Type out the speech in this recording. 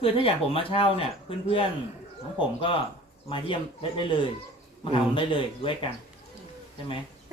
คือถ้าอย่างผมมาเช่าเนี่ย เพื่อนๆของผมก็มาเยี่ยมได้เลย มาหาผมได้เลยด้วยกัน ใช่ไหม